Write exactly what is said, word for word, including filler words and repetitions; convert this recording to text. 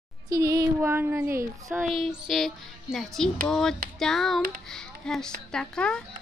Today one of the size Nati down Hastaka.